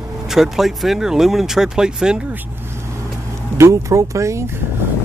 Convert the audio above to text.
Tread plate fender, aluminum tread plate fenders, dual propane.